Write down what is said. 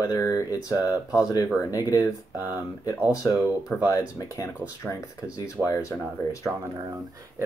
Whether it's a positive or a negative, it also provides mechanical strength because these wires are not very strong on their own. It